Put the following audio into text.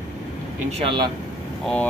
इंशाल्लाह। और।